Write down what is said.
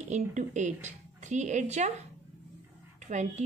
Into 8, 3 8 जा 20।